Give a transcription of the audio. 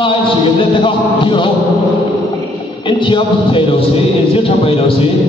In second te kha ding ro. In thiam thei lo si, in zir tha pai lo si.